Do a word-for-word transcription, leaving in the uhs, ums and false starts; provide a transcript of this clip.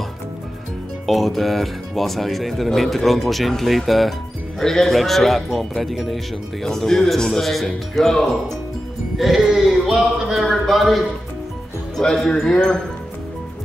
Oder was auch immer. Seht ihr im Hintergrund wahrscheinlich den Greg Surratt, der am Predigen ist, und die anderen, die am Zuhören sind. Go. Hey, welcome everybody. Glad you're here.